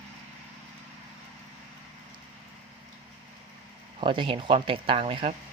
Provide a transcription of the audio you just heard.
พอจะเห็นความแตกต่างไหมครับ?